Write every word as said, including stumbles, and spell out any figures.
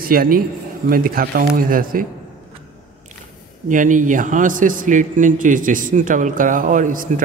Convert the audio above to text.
यानी मैं दिखाता हूँ इधर से, यानी यहाँ से स्लिट ने जो डिस्टेंस ट्रैवल करा और इसने।